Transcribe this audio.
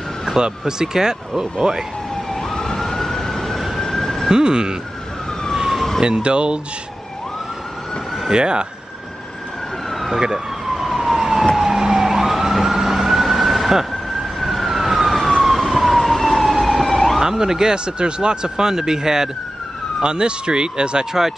Club Pussycat. Oh boy. Indulge. Yeah. Look at it. Huh. I'm gonna guess that there's lots of fun to be had on this street as I try